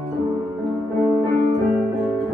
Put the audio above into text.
(no speech)